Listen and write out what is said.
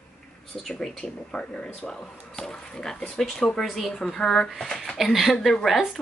Such a great table partner as well. So I got this Witchtober zine from her, and the rest